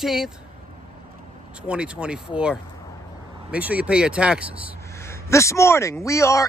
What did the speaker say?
2024. Make sure you pay your taxes. This morning, we are